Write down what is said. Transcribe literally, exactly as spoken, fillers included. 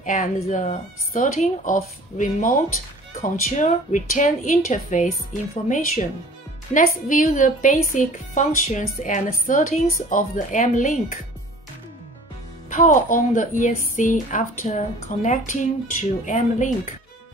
And the setting of remote control return interface information. Let's view the basic functions and settings of the M-Link. Power on the E S C after connecting to M-Link.